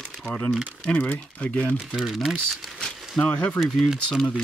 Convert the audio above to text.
Pardon. Anyway, again, very nice. Now I have reviewed some of the